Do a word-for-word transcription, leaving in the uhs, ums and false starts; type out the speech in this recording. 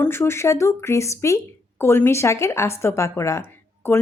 সুস্বাদু ক্রিস্পি কলমি শাকের আস্ত পাকোড়া।